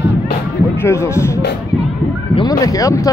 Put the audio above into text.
White trousers. You'll not make it out in time.